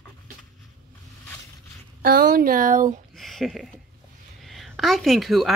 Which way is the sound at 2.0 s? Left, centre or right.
Right.